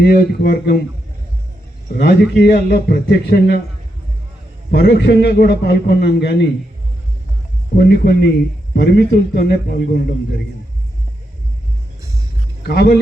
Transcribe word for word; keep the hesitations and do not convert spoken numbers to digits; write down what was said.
నియోజకవర్గం రాజకీయాల్లో ప్రత్యక్షంగా, పరోక్షంగా కూడా పాల్గొన్నాను. కానీ కొన్ని కొన్ని పరిమితులతోనే పాల్గొనడం జరిగింది. కావలి.